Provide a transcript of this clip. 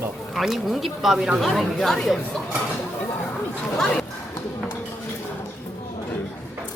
아니, 공깃밥이랑 이거 비교하지.